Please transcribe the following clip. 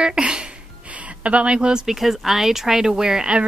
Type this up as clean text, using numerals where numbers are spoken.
About my clothes because I try to wear